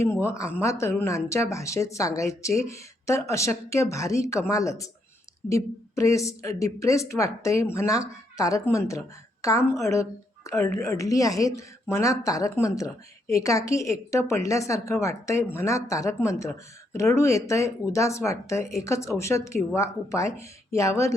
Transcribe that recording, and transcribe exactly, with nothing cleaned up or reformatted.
व आम्हा तरुणांच्या भाषेत सांगायचे तर अशक्य भारी कमालच. डिप्रेस डिप्रेस्ड वाटतंय, म्हणा तारक मंत्र. काम अड अड अडली आहेत, म्हणा तारक मंत्र. एकाकी एकटं पडल्यासारखं वाटतंय, म्हणा तारक मंत्र. रडू येतंय, उदास वाटतंय, एकच औषध किंवा उपाय यावर.